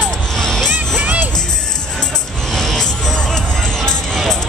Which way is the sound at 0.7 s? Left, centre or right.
Right.